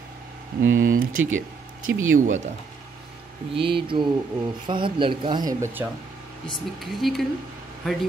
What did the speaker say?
ठीक है, ठीक ये हुआ था। ये जो फ़हद लड़का है बच्चा, इसमें क्रिटिकल हड्डी।